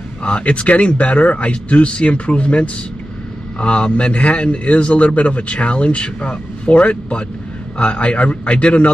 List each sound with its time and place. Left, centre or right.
0.2 s a man's voice: left